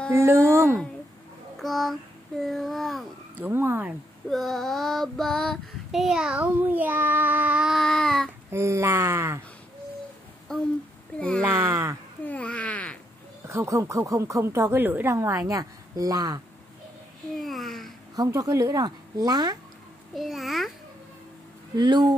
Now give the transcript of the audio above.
Lương. Con lương. Đúng rồi. Bơ ông già. Là. Ông là. Là. Không, không, không, không, không cho cái lưỡi ra ngoài nha. Là. Là. Không cho cái lưỡi ra ngoài. Lá. Lá. Lu.